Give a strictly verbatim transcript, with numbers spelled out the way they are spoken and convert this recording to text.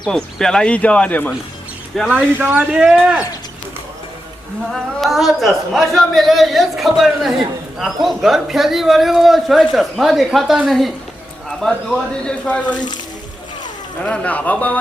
પેલા ઈ જવા દે મને, પેલા ઈ જવા દે. આ ચશ્મા શું મેલે એ જ ખબર નહીં. આખું ઘર ફેરી વળ્યો, સોય ચશ્મા દેખાતા નહીં. આ બાદ જોવા દેજે સોય વળી. ના ના, નાવા બાવા.